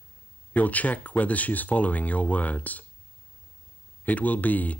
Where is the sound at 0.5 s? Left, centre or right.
Left.